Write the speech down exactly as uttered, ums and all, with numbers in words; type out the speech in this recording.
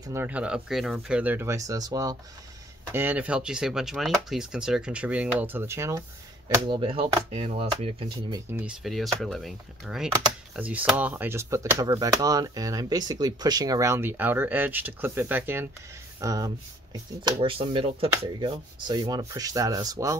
Can learn how to upgrade and repair their devices as well. And if it helped you save a bunch of money, please consider contributing a little to the channel. Every little bit helps and allows me to continue making these videos for a living. All right, as you saw, I just put the cover back on and I'm basically pushing around the outer edge to clip it back in. Um, I think there were some middle clips. There you go. So you wanna push that as well.